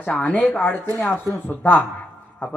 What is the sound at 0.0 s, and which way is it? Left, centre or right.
Speech, left.